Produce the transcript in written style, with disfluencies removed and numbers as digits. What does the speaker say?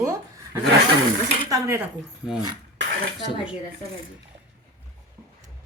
आणि रस्सा बनवू. तू तांगड्या टाकू. हां. रस्सा भाजी, रस्सा भाजी.